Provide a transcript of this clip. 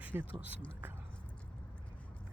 Afiyet olsun bakalım.